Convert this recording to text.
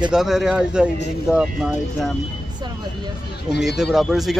کداں دا رہیا اج دا ایوننگ دا اپنا ایگزام؟ سر، ودھیا سی۔ امید دے برابر سیگا؟